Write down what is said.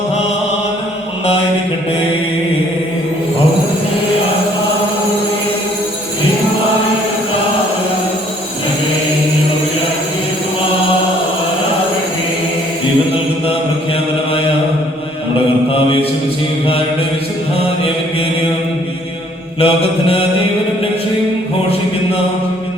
സമാധാനം ഉണ്ടായിരിക്കട്ടെ. ജീവൻ നൽകുന്ന പ്രഖ്യാപനമായ നമ്മുടെ കർത്താവ് യേശുമിശിഹായുടെ വിശുദ്ധ ഏവങ്കേലിയോൻ ലോകത്തിന് ജീവനും രക്ഷയും ഘോഷിക്കുന്ന.